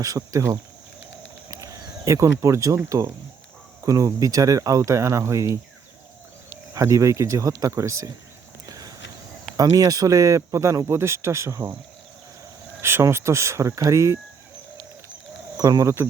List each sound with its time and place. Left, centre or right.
0.2 s speech: right
6.7 s speech: right
9.6 s speech: right
12.8 s speech: right
15.5 s speech: right